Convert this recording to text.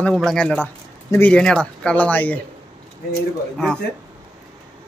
ഇന്ന് കുമ്പളങ്ങ അല്ലടാ, ഇന്ന് ബിരിയാണിയാടാ കള്ള നായിയെ. ആ.